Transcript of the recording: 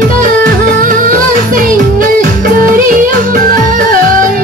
മന്ദഹാസങ്ങൾ ചൊരിയുമ്പോൾ.